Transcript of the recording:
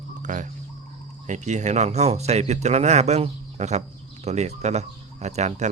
ก็ ให้พี่ให้น้องเฮาใส่พิจารณาเบิ่งนะครับ ตัวเลขแต่ละอาจารย์แต่